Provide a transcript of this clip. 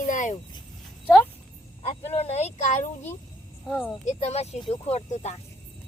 આવ્યો. ચો? આ પેલો નહીં કારુજી? હા. એ તમારે સીધું ખોડતું તા.